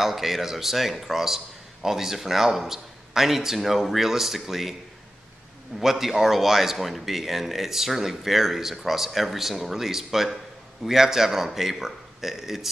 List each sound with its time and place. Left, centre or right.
0.0 s a man's voice: centre
5.8 s a man's voice: centre